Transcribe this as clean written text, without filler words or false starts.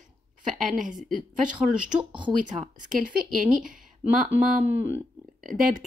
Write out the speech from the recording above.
فأنا فاش خرجتو خويتها، ce qui fait يعني ما دابت.